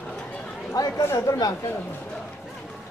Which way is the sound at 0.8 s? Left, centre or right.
Left.